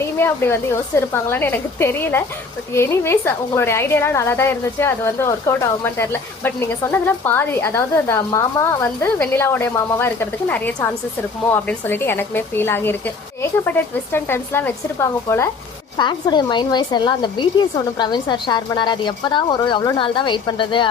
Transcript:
அப்படி வந்து யோசிச்சிருப்பாங்களான்னு எனக்கு தெரியல. பட் எனிவேஸ் உங்களுடைய ஐடியாலாம் நல்லா தான் இருந்துச்சு. அது வந்து ஒர்க் அவுட் ஆகுமான்னு தெரியல. பட் நீங்கள் சொன்னதுல பாதி, அதாவது அந்த மாமா வந்து வெண்ணிலாவுடைய மாமாவாக இருக்கிறதுக்கு நிறைய சான்சஸ் இருக்குமோ அப்படின்னு சொல்லிட்டு எனக்குமே ஃபீல் ஆகியிருக்கு. ஏகப்பட்ட ட்விஸ்ட் அண்ட் டர்ன்ஸ்லாம் வச்சிருப்பாங்க போல. ஃபேன்ஸுடைய மைண்ட் வாய்ஸ் எல்லாம் அந்த பிடிஎஸ் ஒன்று பிரவீன் சார் ஷேர் பண்ணாரு. அது எப்போ தான் வரும், எவ்வளோ நாள் தான் வெயிட் பண்ணுறது?